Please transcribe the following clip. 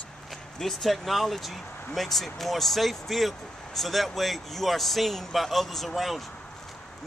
This technology makes it more safe vehicle, so that way you are seen by others around you.